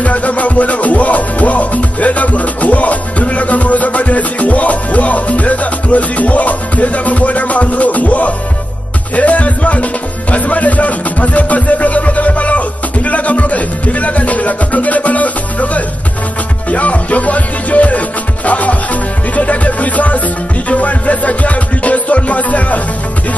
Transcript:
Wo, wo, eda wo, dibila ka rosa madesi, wo, wo, eda rosi, wo, eda makoda maro, wo. Eh, Asman, Asman les gens, passez, passez, bloquez, bloquez les ballons, dibila ka bloqué, dibila ka, dibila ka bloqué les ballons, bloqué. Yo, je vois DJ, ah, DJ de puissance, DJ One Bless Again, DJ Stone Master.